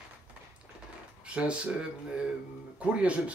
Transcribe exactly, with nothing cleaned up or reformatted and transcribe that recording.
Przez Kurię Rzymską.